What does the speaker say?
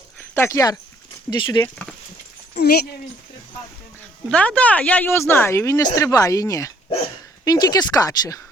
Так, Яр, іди сюди. Ні. Да, я його знаю, він не стрибає, ні. Він тільки скаче.